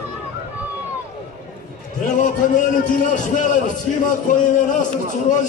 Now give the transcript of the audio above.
Treba pomenuti naš Velež svima kojim je na srcu rođendan.